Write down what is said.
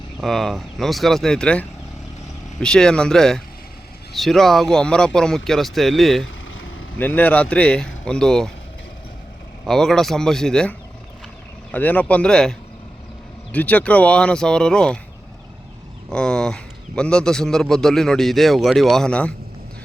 ನಮಸ್ಕಾರ ಸ್ನೇಹಿತರೆ, ವಿಷಯ ಏನಂದರೆ ಶಿರಾ ಹಾಗೂ ಅಮರಾಪುರ ಮುಖ್ಯ ರಸ್ತೆಯಲ್ಲಿ ನಿನ್ನೆ ರಾತ್ರಿ ಒಂದು ಅವಘಡ ಸಂಭವಿಸಿದೆ. ಅದೇನಪ್ಪ ಅಂದರೆ, ದ್ವಿಚಕ್ರ ವಾಹನ ಸವಾರರು ಬಂದಂಥ ಸಂದರ್ಭದಲ್ಲಿ ನೋಡಿ, ಇದೇ ಗಾಡಿ ವಾಹನ.